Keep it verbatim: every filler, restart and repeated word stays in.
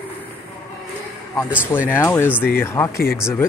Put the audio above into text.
On display now is the hockey exhibit.